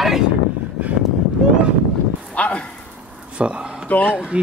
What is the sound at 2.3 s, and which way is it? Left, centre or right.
Speech, left.